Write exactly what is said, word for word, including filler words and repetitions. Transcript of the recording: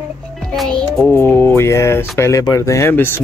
ओ yes, पहले पढ़ते हैं।